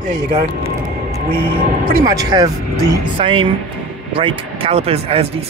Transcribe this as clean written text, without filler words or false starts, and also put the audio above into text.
There you go. We pretty much have the same brake calipers as the